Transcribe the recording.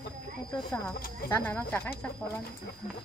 Tôi txog, xav ntawm no tsam qaib txog qhov los.